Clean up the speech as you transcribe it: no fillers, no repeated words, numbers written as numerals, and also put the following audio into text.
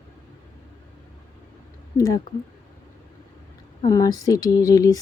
দেখো, আমার city release.